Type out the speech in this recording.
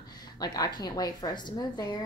Like, I can't wait for us to move there.